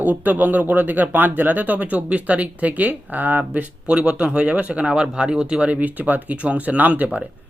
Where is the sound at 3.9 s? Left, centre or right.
Centre.